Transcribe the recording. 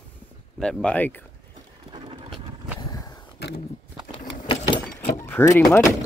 That bike pretty much